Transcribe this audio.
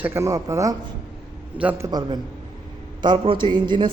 সেখানেও আপনারা জানতে পারবেন। তারপর হচ্ছে ইঞ্জিনের।